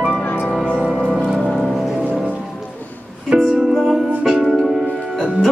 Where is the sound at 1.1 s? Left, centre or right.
Centre.